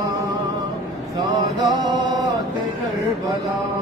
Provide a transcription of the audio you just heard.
Sadat Karbala.